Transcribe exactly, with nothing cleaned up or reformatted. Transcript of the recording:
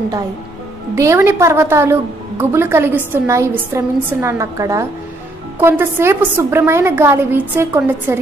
ఉంటాయి. దేవుని పర్వతాలు గుబులు కలిగిస్తున్నాయి, విశ్రమించునక్కడ కొంతసేపు శుభ్రమైన గాలి వీచే కొండ.